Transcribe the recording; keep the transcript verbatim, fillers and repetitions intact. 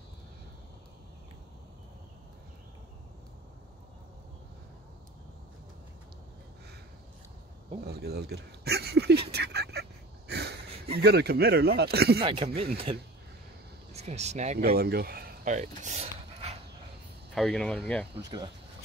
That was good, that was good. You gonna commit or not? I'm not committing to it. It's gonna snag my... I'm gonna let him go. Alright. How are you gonna let him go? I'm just gonna.